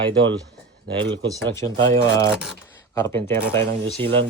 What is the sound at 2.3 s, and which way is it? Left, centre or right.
Speech, centre.